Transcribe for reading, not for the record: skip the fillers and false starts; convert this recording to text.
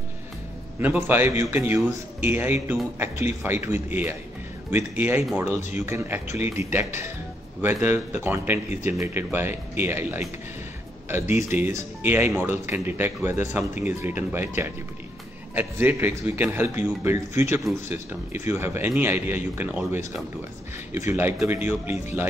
Number 5, you can use AI to actually fight with AI. With AI models, you can actually detect whether the content is generated by AI. Like these days, AI models can detect whether something is written by ChatGPT. At Xatrix, we can help you build future-proof system. If you have any idea, you can always come to us. If you like the video, please like.